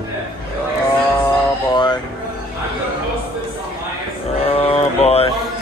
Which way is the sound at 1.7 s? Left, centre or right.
Centre.